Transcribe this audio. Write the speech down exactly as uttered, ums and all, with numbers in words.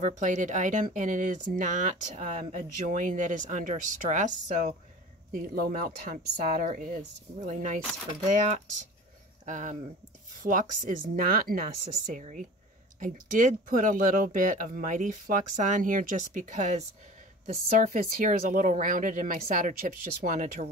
Plated item, and it is not um, a join that is under stress, so the low melt temp solder is really nice for that. Um, flux is not necessary. I did put a little bit of Mighty Flux on here just because the surface here is a little rounded and my solder chips just wanted to